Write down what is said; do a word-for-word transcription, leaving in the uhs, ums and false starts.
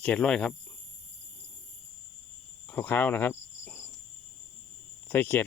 เขียดร้อยครับ ขาวๆนะครับ ใส่เขียด